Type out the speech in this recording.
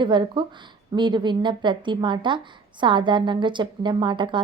వరకు మీరు విన్న ప్రతి మాట సాధారణంగా చెప్పిన మాట కాదు.